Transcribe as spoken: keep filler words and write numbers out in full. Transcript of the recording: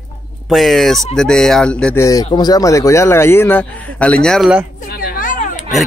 Pues desde, desde ¿cómo se llama? Degollar la gallina, aliñarla.